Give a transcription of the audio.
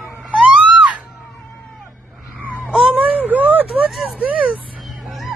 Oh my God, what is this?